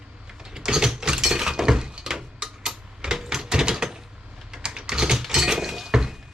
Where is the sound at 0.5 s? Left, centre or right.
Centre.